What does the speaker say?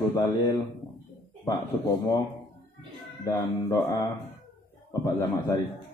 Tahlil Pak Supomo dan doa Bapak Zamakhsyari.